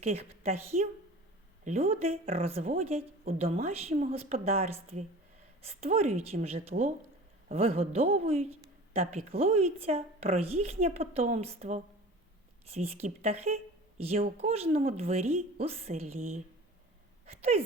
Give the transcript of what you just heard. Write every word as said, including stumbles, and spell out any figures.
Птахів люди розводять у домашньому господарстві, створюють їм житло, вигодовують та піклуються про їхнє потомство. Свійські птахи є у кожному дворі у селі. Хтось